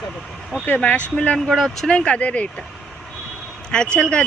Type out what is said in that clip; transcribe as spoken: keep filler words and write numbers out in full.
Okay, mash melon కూడా వచ్చినా ఇంకా అదే రేట్ యాక్చువల్గా.